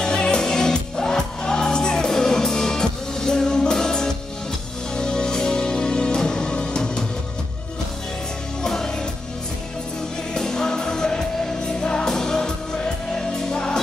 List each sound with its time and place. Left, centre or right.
0.0 s music: left
8.6 s music: centre
10.3 s music: centre